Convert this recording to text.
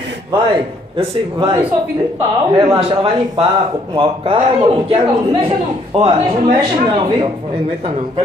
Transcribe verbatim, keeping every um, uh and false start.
Vai, eu sei, vai. Eu só fiz um pau. Relaxa, ela vai limpar, pô, com álcool. Calma, pô, Tiago. Não mexe não. Ó, não mexe não, viu? Não meta não.